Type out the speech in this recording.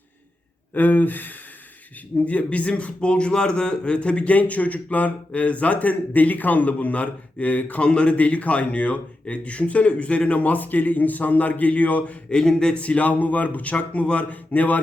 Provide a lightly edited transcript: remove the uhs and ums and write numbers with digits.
Bizim futbolcular da tabii genç çocuklar, zaten delikanlı bunlar. Kanları deli kaynıyor. Düşünsene üzerine maskeli insanlar geliyor. Elinde silah mı var, bıçak mı var, ne var?